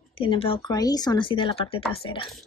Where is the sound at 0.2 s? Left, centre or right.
Centre.